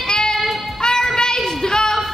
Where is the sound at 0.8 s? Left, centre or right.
Centre.